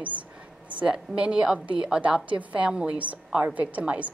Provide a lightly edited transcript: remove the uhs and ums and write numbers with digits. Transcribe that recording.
That many of the adoptive families are victimized.